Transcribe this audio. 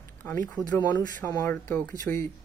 আমি ক্ষুদ্র মানুষ, আমার তো কিছুই।